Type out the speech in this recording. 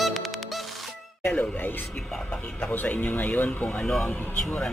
Hello guys, ipapakita ko sa inyo ngayon kung ano ang itsura.